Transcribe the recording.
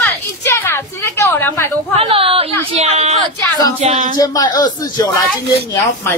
一件啊，直接给我200多块。 Hello，赢家，特价。上次一件卖249，来，今天你要买。